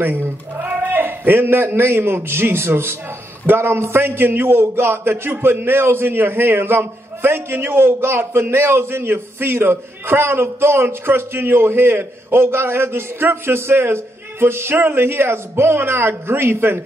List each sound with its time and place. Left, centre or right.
0.0 s a man's voice: right